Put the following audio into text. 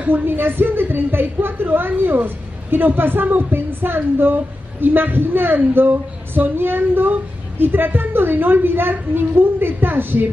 Culminación de 34 años que nos pasamos pensando, imaginando, soñando y tratando de no olvidar ningún detalle.